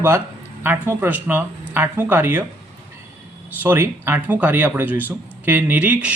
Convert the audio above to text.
બાદ આઠમો પ્રશ્ન, આઠમું કાર્ય, સોરી, આઠમું કાર્ય આપણે જોઈશું કે નિરીક્ષ.